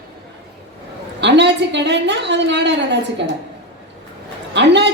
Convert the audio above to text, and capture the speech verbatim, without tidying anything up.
அண்ணாச்சி கடைன்னா அது நாடார் அண்ணாச்சி கடை. அண்ணாச்சி.